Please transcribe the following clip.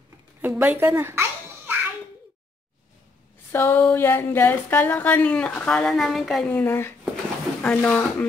Mag-bye ka na. So, yan guys. Akala namin kanina, ano,